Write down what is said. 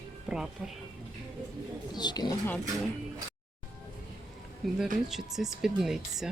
Прапор. Трошки нагадує. До речі, це спідниця.